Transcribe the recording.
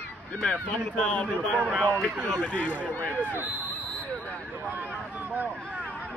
This man fumbled the ball, nobody around, picked it up, and then still ran for 6.